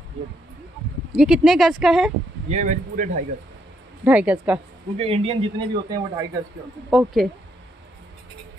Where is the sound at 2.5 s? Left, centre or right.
Right.